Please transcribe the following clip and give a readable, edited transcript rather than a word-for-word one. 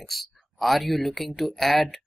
Are you looking to add